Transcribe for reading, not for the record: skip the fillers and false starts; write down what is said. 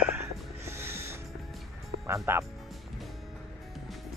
Mantap.